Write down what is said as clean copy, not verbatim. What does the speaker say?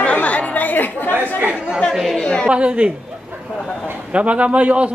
Selamat Hari Raya. Okey, lepas nanti. Gambar-gambar you all.